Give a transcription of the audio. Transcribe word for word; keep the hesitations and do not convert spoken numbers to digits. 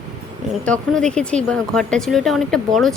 তখনও দেখেছি ঘরটা ছিল, এটা অনেকটা বড়।